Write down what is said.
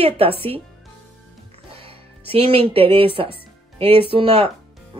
Quieta, ¿sí? Sí me interesas. Eres una...